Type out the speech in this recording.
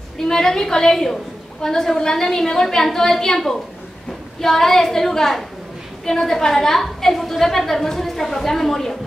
Primero en mi colegio, cuando se burlan de mí me golpean todo el tiempo. Y ahora de este lugar, que nos deparará el futuro de perdernos en nuestra propia memoria.